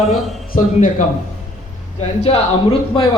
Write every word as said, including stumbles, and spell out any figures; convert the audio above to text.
संज्ञकम, ज्यांच्या अमृतमय.